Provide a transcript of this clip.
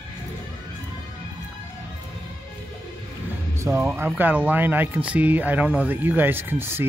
So I've got a line I can see. I don't know that you guys can see.